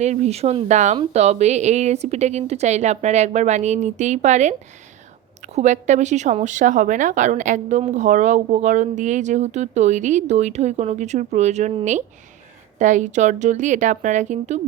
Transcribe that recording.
ভীষণ দাম, তবে এই রেসিপিটা কিন্তু চাইলে আপনারা একবার বানিয়ে নিতেই পারেন। খুব একটা বেশি সমস্যা হবে না, কারণ একদম ঘরোয়া উপকরণ দিয়েই যেহেতু তৈরি, দই ঠই কোনো কিছুর প্রয়োজন নেই। তাই চটজলদি এটা আপনারা কিন্তু